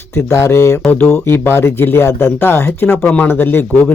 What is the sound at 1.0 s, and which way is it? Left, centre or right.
Speech, left.